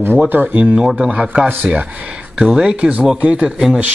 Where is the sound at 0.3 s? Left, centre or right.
Right.